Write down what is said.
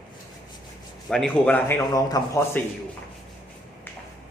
วันนี้ครูกำลังให้น้องๆทำข้อ 4 อยู่